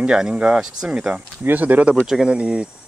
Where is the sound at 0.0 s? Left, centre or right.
Centre.